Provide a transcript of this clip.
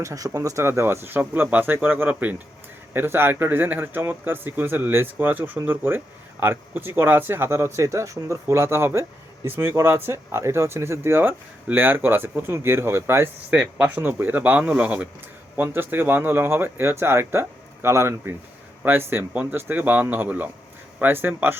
750 টাকা দেওয়া আছে। সবগুলো বাছাই করা করা প্রিন্ট। এটা হচ্ছে আরেকটা ডিজাইন, এখানে চমৎকার সিকোয়েন্সের লেস করা আছে খুব সুন্দর করে, আর কুচি করা আছে। হাতার হচ্ছে এটা সুন্দর ফুল হাতা হবে, স্মুই করা আছে। আর এটা হচ্ছে নিচের দিকে আবার লেয়ার করা আছে, প্রচুর গের হবে। Price same 590। এটা 52 লং হবে, 50 থেকে 52 লং হবে। এটা হচ্ছে আরেকটা colour and print, price same 50 থেকে 52 হবে long, price same 500।